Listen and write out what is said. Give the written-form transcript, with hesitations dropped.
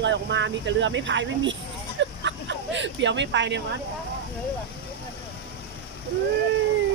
ออกมามีแต่เรือไม่พายไม่มี เปียวไม่พายในวัด